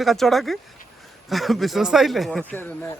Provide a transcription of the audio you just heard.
കച്ചവടക്ക് business ആയില്ലേ?